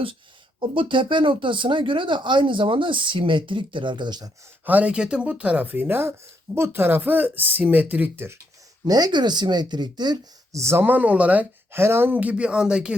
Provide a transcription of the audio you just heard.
Bu tepe noktasına göre de aynı zamanda simetriktir arkadaşlar. Hareketin bu tarafıyla bu tarafı simetriktir. Neye göre simetriktir? Zaman olarak herhangi bir andaki